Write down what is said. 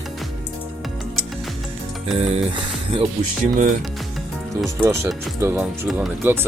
Opuścimy. Tu już proszę, przygotowany klocek.